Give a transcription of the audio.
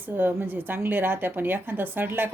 म्हणजे चांगले राहते, पण एखादा सडला.